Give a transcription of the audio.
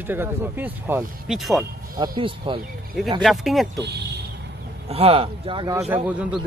Piece ফল, pitch ফল। আর piece ফল। এ কি grafting এর তো? হ্যাঁ, যা গাছ এ পর্যন্ত।